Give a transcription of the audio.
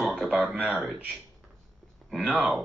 Talk about marriage. No.